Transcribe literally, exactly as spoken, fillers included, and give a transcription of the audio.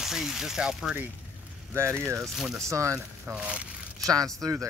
See just how pretty that is when the sun uh, shines through there.